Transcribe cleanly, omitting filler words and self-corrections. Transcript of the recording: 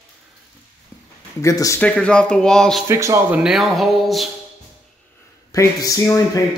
Get the stickers off the walls, fix all the nail holes, paint the ceiling, paint